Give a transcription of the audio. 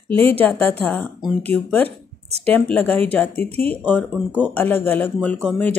ले जाता था, उनके ऊपर स्टैंप लगाई जाती थी और उनको अलग अलग मुल्कों में।